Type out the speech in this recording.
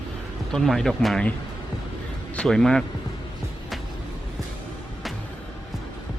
ต้นไม้ดอกไม้ สวยมาก